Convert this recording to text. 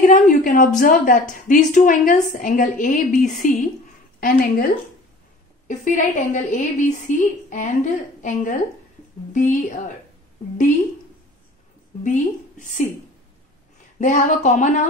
Diagram you can observe that these two angles, angle ABC and angle, if we write angle ABC and angle DBC, they have a common arm.